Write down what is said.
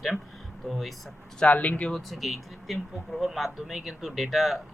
তো এই স্টারলিংকে হচ্ছে কি কৃত্রিম উপগ্রহের মাধ্যমেই কিন্তু ডেটা।